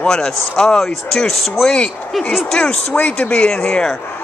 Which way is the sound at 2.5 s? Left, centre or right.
Centre.